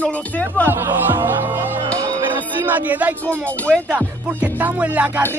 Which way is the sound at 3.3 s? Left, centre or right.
Centre.